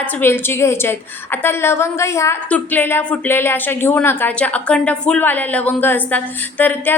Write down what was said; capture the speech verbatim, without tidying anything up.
वेलची घ्यायच्या आहेत. आता लवंग ह्या तुटलेल्या फुटलेल्या अशा घेऊ नका, ज्या अखंड फुलवाल्या लवंग असतात तर त्या.